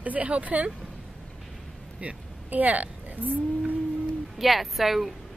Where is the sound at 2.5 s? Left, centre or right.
Right.